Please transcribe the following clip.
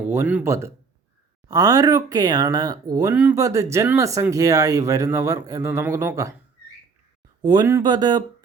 9. ആരൊക്കെയാണ് 9 ജന്മസംഖ്യയായി വരുന്നവർ എന്ന് നമുക്ക് നോക്കാം. 9.